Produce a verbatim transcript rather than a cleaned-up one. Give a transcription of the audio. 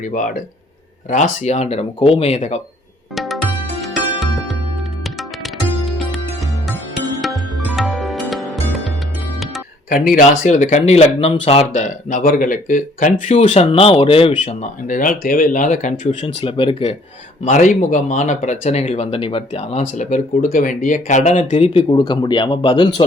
வழிபாடு. ராசியா நிறம் கோமேதகம். கன்னி ராசி அல்லது கன்னி லக்னம் சார்ந்த நபர்களுக்கு கன்ஃபியூஷன்னா ஒரே விஷயம்தான். இன்றைய நாள் தேவையில்லாத கன்ஃபியூஷன் சில பேருக்கு மறைமுகமான பிரச்சனைகள் வந்து நிவர்த்தி ஆகலாம். சில பேர் கொடுக்க வேண்டிய கடனை திருப்பி கொடுக்க முடியாமல் பதில் சொல்ல.